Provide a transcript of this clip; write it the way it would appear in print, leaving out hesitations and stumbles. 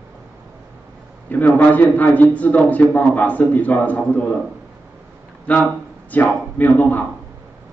有没有发现它已经自动先帮我把身体抓的差不多了？那脚没有弄好。